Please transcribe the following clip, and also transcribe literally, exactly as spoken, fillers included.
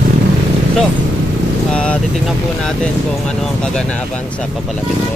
So, uh, titignan po natin kung ano ang kaganapan sa papalapit po.